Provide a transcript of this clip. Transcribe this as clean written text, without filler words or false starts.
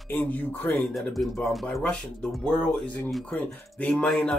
in Ukraine that have been bombed by Russian. The world is in Ukraine. They may not.